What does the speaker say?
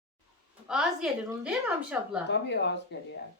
Az gelir un değil mi Hamiş abla? Tabii az geliyor.